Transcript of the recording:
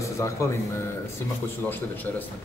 Se zahvalim svima koji su došli večeras na